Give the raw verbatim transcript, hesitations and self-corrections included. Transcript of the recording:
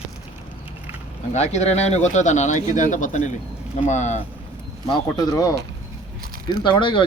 ಹಂಗೆ ಹಾಕಿದ್ರೇನೆ ಅವನಿಗೆ ಗೊತ್ತಾಯ್ತಾ ನಾನು ಹಾಕಿದ್ದೆ ಅಂತ ಬರ್ತಾನೆ ಇಲ್ಲಿ. ನಮ್ಮ ಮಾವು ಕೊಟ್ಟಿದ್ರು, ಇದನ್ನ ತಗೊಂಡೋಗಿ.